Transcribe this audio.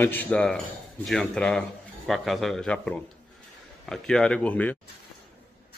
Antes de entrar com a casa já pronta. Aqui é a área gourmet.